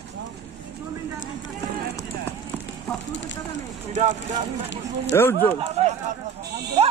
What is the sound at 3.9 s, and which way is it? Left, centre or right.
Speech, right.